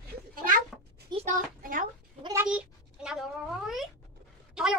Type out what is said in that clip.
And now, and now, look at Daddy. And now, tire.